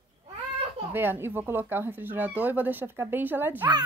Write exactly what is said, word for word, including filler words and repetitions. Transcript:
Tá vendo? E vou colocar o refrigerador e vou deixar ficar bem geladinho.